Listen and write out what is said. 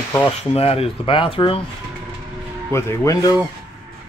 Across from that is the bathroom with a window.